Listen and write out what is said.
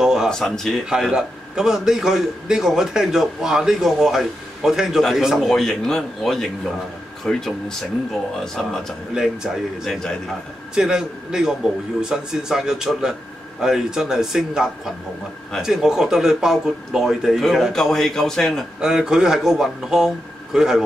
嚇。神似。係啦，咁啊呢個我聽咗，哇！呢個我聽咗但係幾十年。佢外形咧，我形容佢仲醒過阿新馬仔。靚仔嘅其實。靚仔啲。啊，即係咧呢個毛耀新先生一出咧，唉，真係聲壓群雄啊！即係我覺得咧，包括內地佢好嘅夠氣夠聲啊！佢係個混腔，佢係。